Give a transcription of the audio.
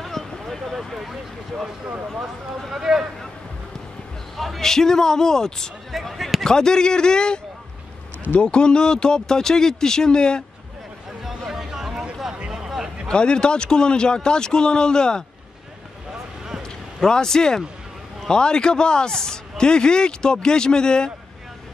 Şimdi Mahmut. Kadir girdi. Dokundu. Top taça gitti şimdi. Kadir taç kullanacak. Taç kullanıldı. Rasim. Harika pas. Tevfik, top geçmedi.